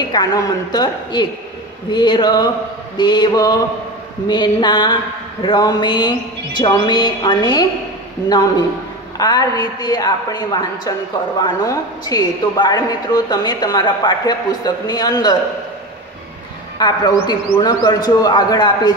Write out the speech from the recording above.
કાનમ અંતર 1. વેર, દેવ, મેના, રમે, જમે અને નમે. આ રીતે આપણે વાંચન કરવાનું છે. તો બાળમિત્રો, તમે તમારા પાઠ્યપુસ્તકની અંદર આ પ્રવૃત્તિ પૂર્ણ કરજો. આગળ આપે.